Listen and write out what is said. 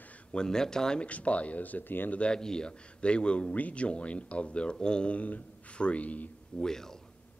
When their time expires at the end of that year, they will rejoin of their own free will.